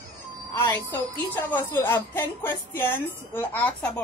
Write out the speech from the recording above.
Alright, so each of us will have 10 questions. We'll ask about.